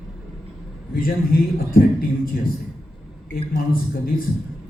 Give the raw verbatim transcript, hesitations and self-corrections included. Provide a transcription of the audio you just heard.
Vision ही अख्ख्या टीमची असते. एक माणूस कधीच.